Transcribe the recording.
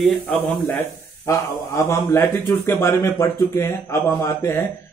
अब हम लैटिट्यूड्स के बारे में पढ़ चुके हैं। अब हम आते हैं।